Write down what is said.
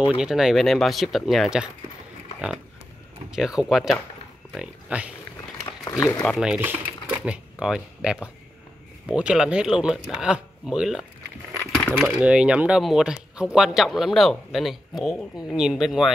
Như thế này bên em bao ship tận nhà cho. Đó, chứ không quan trọng. Đấy, đây. Ví dụ con này đi. Này, coi đẹp không? Bố cho lăn hết luôn đó, đã mới lắm. Nên mọi người nhắm đó mua thôi, không quan trọng lắm đâu. Đây này, bố nhìn bên ngoài.